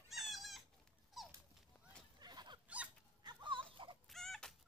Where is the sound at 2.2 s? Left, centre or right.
Right.